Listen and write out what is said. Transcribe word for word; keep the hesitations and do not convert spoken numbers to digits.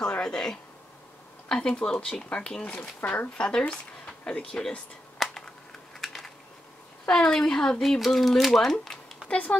Color are they? I think the little cheek markings of fur, feathers, are the cutest. Finally, we have the blue one. This one.